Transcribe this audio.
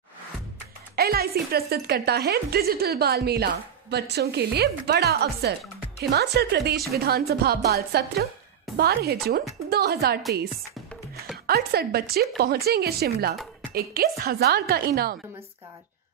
LIC प्रस्तुत करता है डिजिटल बाल मेला, बच्चों के लिए बड़ा अवसर। हिमाचल प्रदेश विधानसभा बाल सत्र 12 जून 2023। 68 बच्चे पहुंचेंगे शिमला, 21,000 का इनाम। नमस्कार।